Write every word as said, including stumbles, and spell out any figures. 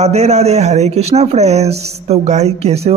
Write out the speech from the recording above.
राधे राधे, हरे Krishna friends. तो guys कैसे हो?